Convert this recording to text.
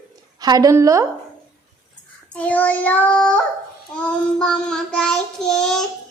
Haydon lo. Yolo. Omba.